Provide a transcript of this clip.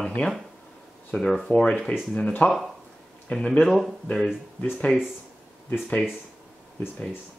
Here. So there are four edge pieces in the top. In the middle, there is this piece, this piece, this piece,